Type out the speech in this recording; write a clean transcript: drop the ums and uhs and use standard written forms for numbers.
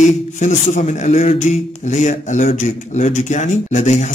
فين الصفة من allergy؟ اللي هي allergic. Allergic يعني لديه.